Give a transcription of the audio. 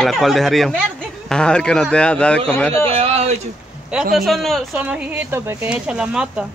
La cual dejaríamos. A ver qué nos da de comer. Estos son los hijitos que echa la mata.